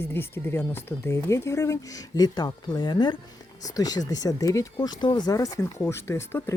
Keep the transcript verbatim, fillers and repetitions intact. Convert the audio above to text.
двісті дев'яносто дев'ять гривень. Літак пленер сто шістдесят дев'ять коштував, зараз він коштує сто тридцять.